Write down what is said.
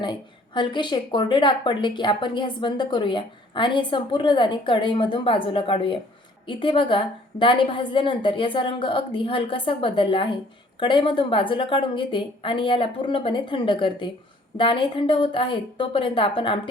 नाही. हलकेसे कोरडे डाग पडले की आपण गॅस बंद करूया आणि हे संपूर्ण दाणे कढईमधून बाजूला काढूया. इथे बघा, दाणे भाजल्यानंतर याचा रंग अगदी हलकासा बदलला आहे. कढईमधून बाजूला काढून घेते आणि याला पूर्णपणे थंड करते. दाणे थंड होत आहेत तोपर्यंत आपण आमटी.